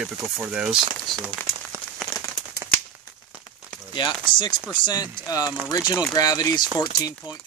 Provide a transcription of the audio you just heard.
Typical for those. So. Yeah, 6% original gravity's 14.3.